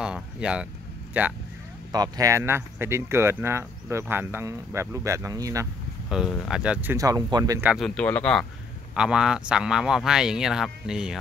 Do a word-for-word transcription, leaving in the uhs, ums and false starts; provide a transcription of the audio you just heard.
อยากจะ ตอบแทนนะแผ่นดินเกิดนะ โดยผ่านตั้งแบบรูปแบบดังนี้นะเอออาจจะชื่นชอบลุงพลเป็นการส่วนตัวแล้วก็เอามาสั่งมามอบให้อย่างเงี้ยนะครับ นี่ครับ